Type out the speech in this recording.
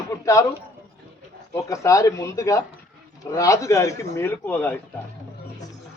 అనుకుంటారు. ఒకసారి ముందుగా రాజుగారికి మేలుకువగా ఇస్తారు.